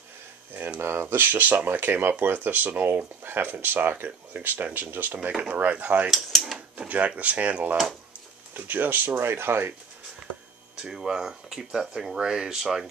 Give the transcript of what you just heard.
And this is just something I came up with. This is an old half-inch socket with extension just to make it the right height to jack this handle up to just the right height to keep that thing raised so I can